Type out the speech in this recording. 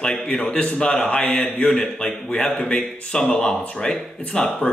Like, you know, this is not a high-end unit. Like, we have to make some allowance, right? It's not perfect.